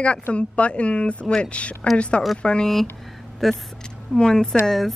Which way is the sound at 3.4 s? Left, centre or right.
Centre.